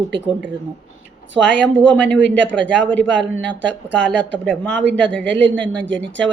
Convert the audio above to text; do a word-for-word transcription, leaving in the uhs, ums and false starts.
കൂട്ടിക്കൊണ്ടിരുന്നു. സ്വായംഭുവമനുവിന്റെ പ്രജാപരിപാലന കാലത്ത് ബ്രഹ്മാവിന്റെ നിഴലിൽ നിന്നും ജനിച്ചവ.